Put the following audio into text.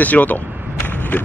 しろと。